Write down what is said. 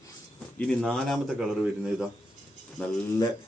ഇനി നാലാമത്തെ കളർ വരുന്നത് ഇതാ നല്ല.